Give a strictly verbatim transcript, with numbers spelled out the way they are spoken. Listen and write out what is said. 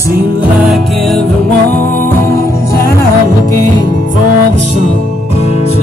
Seems like everyone's out looking for the sun.